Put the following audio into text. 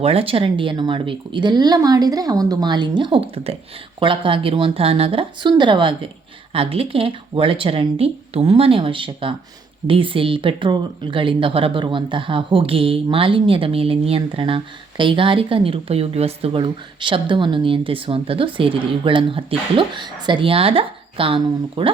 ಒಳಚರಂಡಿಯನ್ನು ಮಾಡಬೇಕು. ಇದೆಲ್ಲ ಮಾಡಿದರೆ ಆ ಒಂದು ಮಾಲಿನ್ಯ ಹೋಗ್ತದೆ. ಕೊಳಕಾಗಿರುವಂತಹ ನಗರ ಸುಂದರವಾಗಿ ಆಗಲಿಕ್ಕೆ ಒಳಚರಂಡಿ ತುಂಬಾ ಅವಶ್ಯಕ. ಡೀಸೆಲ್, ಪೆಟ್ರೋಲ್ಗಳಿಂದ ಹೊರಬರುವಂತಹ ಹೊಗೆ, ಮಾಲಿನ್ಯದ ಮೇಲೆ ನಿಯಂತ್ರಣ, ಕೈಗಾರಿಕಾ ನಿರುಪಯೋಗಿ ವಸ್ತುಗಳು, ಶಬ್ದವನ್ನು ನಿಯಂತ್ರಿಸುವಂಥದ್ದು ಸೇರಿದೆ. ಇವುಗಳನ್ನು ಹತ್ತಿಕ್ಕಲು ಸರಿಯಾದ ಕಾನೂನು ಕೂಡ.